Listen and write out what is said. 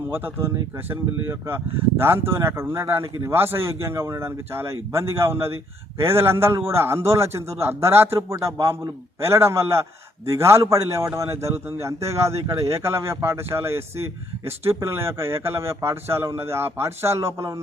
మూతతోని crusher mill యొక్క దాంతో అక్కడ ఉండడానికి నివాసయోగ్యంగా ఉండడానికి చాలా ఇబ్బందిగా ఉన్నది. పేదలందరూ కూడా ఆందోళన చెందుతున్నారు. అర్ధరాత్రి పూట బాంబులు పేలడం వల్ల దిగాలు పడి లేవడం అనేది జరుగుతుంది. అంతేకాదు, ఇక్కడ ఏకలవ్య పాఠశాల, ఎస్సీ ఎస్టీ పిల్లల యొక్క ఏకలవ్య పాఠశాల ఉన్నది. ఆ పాఠశాల లోపల ఉన్న